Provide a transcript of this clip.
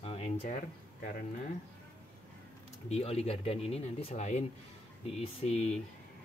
Encer, karena di oli gardan ini nanti selain diisi